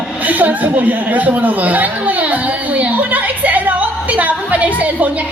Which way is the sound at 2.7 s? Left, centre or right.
Right.